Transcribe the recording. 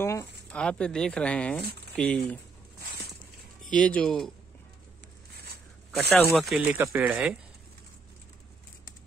तो आप ये देख रहे हैं कि ये जो कटा हुआ केले का पेड़ है।